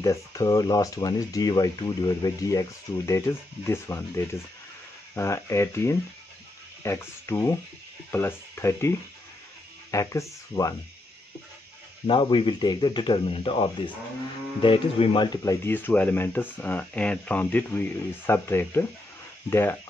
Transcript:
The third last one is dy2 divided by dx2, that is this one, that is 18 x2 plus 30 x1. Now we will take the determinant of this, that is we multiply these two elements and from that we subtract the